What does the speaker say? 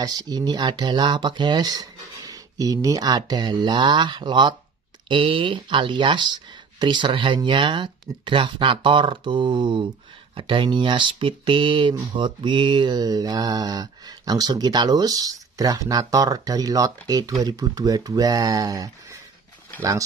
Ini adalah apa guys? Ini adalah lot E alias treasure hanya Draftnator tuh. Ada ininya Speed Team, Hot Wheel. Nah, langsung kita lus Draftnator dari lot E 2022. Langsung.